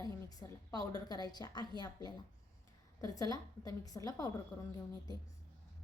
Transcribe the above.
आहे मिक्सरला पावडर करायची आहे आपल्याला. तर चला आता मिक्सरला पावडर करून घेऊन येते.